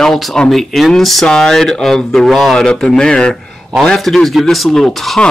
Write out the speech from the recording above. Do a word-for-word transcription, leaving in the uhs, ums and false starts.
On the inside of the rod up in there, all I have to do is give this a little tug.